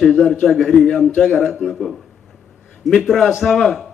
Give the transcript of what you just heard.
शेजारच्या घरी, आमच्या घरात नको. मित्र असावा.